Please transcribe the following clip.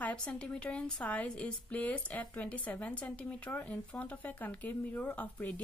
5 cm in size is placed at 27 cm in front of a concave mirror of radius.